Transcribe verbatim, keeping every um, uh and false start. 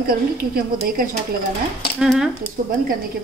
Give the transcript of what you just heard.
करूँगी क्योंकि हमको दही का छौंक लगाना है, तो इसको बंद करने के।